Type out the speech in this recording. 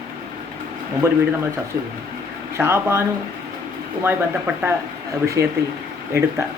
മുമ്പൊരു വീഡിയോ നമ്മൾ ചർച്ച ചെയ്തിരുന്നു. ഷാബാനുമായി ബന്ധപ്പെട്ട വിഷയത്തിൽ എടുത്ത